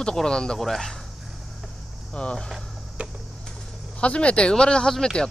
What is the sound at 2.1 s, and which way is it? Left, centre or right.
Speech, centre.